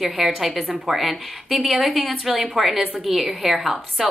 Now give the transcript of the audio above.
Your hair type is important. I think the other thing that's really important is looking at your hair health. So